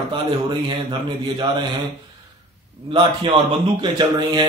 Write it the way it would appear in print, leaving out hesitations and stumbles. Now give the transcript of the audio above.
हड़तालें हो रही हैं, धरने दिए जा रहे हैं, लाठियां और बंदूकें चल रही हैं।